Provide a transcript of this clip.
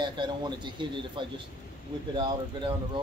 I don't want it to hit it if I just whip it out or go down the road.